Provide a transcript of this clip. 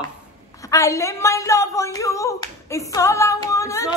I lay my love on you. It's all I wanna.